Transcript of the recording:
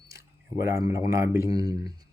Wala naman ako nabiling.